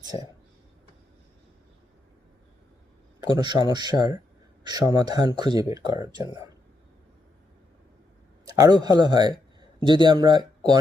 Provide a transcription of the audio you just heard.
কোনো সমস্যার সমাধান খুঁজে বের করার জন্য। আরও ভালো হয় যদি আমরা।